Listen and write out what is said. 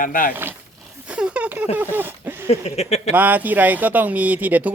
ได้ มาที่ไรก็ต้องมีทีเด็ดทุก